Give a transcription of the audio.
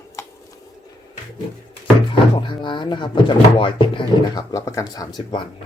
สินค้าของทางร้านนะครับ ก็จะมีวอยติดให้นะครับ รับประกัน 30 วัน